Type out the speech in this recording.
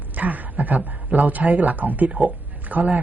ค่ะ นะครับ เราใช้หลักของทิศ6ข้อแรก